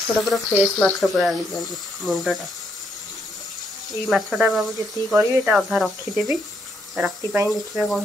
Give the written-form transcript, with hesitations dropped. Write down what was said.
ପୁରା ପୁରା ଫ୍ରେଶ୍ ମାଛ ପୁରା ଆଣିଛନ୍ତି ମୁଣ୍ଡଟା। ଏଇ ମାଛଟା ଭାବୁଛି ଏତିକି କରିବି, ଏଇଟା ଅଧା ରଖିଦେବି ରାତି ପାଇଁ, ଦେଖିବା କ'ଣ।